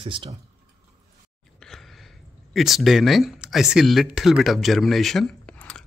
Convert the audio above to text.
System. It's day 9. I see a little bit of germination.